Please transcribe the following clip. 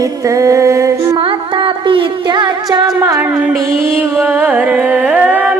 माता पित्याच्या मांडीवर.